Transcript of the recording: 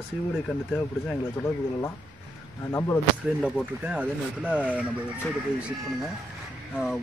COD கன்று தேவைப்படுச்சுன்னா எங்களை தொடர்பு கொள்ளலாம். நம்பர் வந்து ஸ்க்ரீனில் போட்டிருக்கேன். அதே நேரத்தில் நம்ம வெப்சைட்டை போய் விசிட் பண்ணுங்கள்.